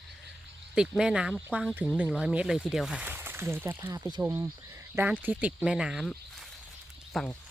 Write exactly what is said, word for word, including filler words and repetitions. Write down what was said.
ติดแม่น้ำกว้างถึง หนึ่งร้อย เมตรเลยทีเดียวค่ะ เดี๋ยวจะพาไปชมด้านที่ติดแม่น้ำ ฝั่ง